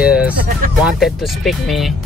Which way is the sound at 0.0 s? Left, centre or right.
Centre.